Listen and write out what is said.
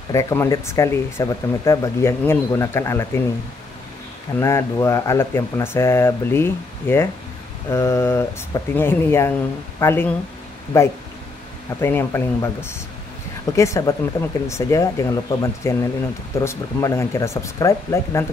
Recommended sekali sahabat Tomita bagi yang ingin menggunakan alat ini. Karena dua alat yang pernah saya beli ya, sepertinya ini yang paling baik atau ini yang paling bagus. Oke sahabat Tomita, mungkin saja. Jangan lupa bantu channel ini untuk terus berkembang dengan cara subscribe, like, dan